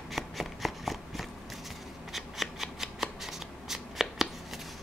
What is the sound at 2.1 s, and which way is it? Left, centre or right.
Shuffling cards, centre.